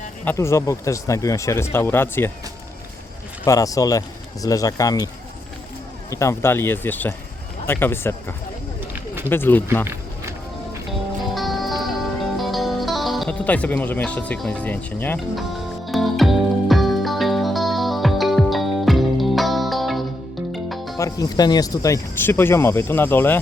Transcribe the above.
A tuż obok też znajdują się restauracje, parasole z leżakami. I tam w dali jest jeszcze taka wysepka. Bezludna. No tutaj sobie możemy jeszcze cyknąć zdjęcie, nie? Parking ten jest tutaj trzypoziomowy. Tu na dole.